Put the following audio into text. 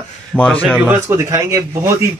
माशाअल्लाह। व्यूअर्स को दिखाएंगे, बहुत ही।